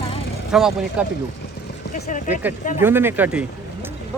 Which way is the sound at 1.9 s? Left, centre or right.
Left.